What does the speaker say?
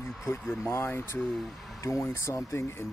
You put your mind to doing something and